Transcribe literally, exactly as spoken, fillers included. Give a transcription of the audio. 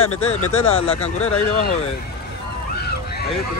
Mete, mete la, la cangurera ahí debajo de... Ahí.